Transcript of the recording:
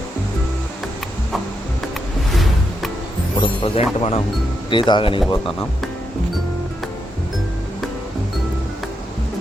ఇప్పుడు ప్రజెంట్ మనం టీ తాగనికి పోతున్నాం.